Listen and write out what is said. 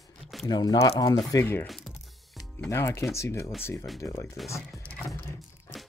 You know, not on the figure. Now I can't seem to, let's see if I can do it like this.